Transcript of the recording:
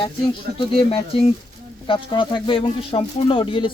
Matching সুতো দিয়ে matching কাজ করা থাকবে এবং কি সম্পূর্ণ রিয়েল।